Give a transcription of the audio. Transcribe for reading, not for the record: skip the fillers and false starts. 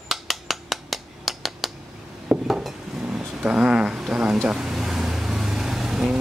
Sudah lancar. Ini.